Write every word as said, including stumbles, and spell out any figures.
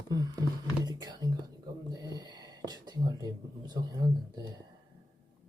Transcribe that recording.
음, 음, 이렇게 하는 게 아닌가 보네. 채팅 알림 음성 해놨는데.